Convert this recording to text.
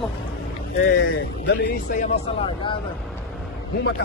Dando início aí a nossa largada rumo a